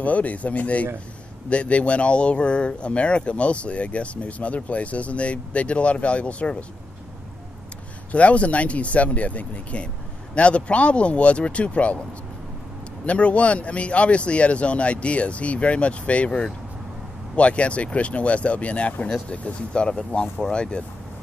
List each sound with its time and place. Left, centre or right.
0.0 s speech: left
8.1 s speech: left
13.0 s speech: left
19.0 s speech: centre